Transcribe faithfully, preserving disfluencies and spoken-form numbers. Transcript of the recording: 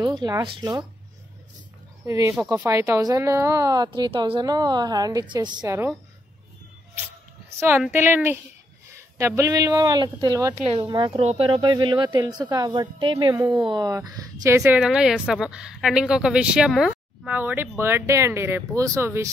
లాస్ట్లో ఇది ఒక five thousand three thousand hand ఇచ్చేసారు. సో అంతేలేండి, డబ్బుల విలువ వాళ్ళకి తెలియట్లేదు. మాకు రూపాయి రూపాయి విలువ తెలుసు కాబట్టి మేము చేసే విధంగా చేస్తాము. అండ్ ఇంకొక విషయము, మా వాడి బర్త్డే అండి రేపు. So wish.